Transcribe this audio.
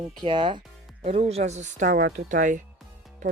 Róża została tutaj.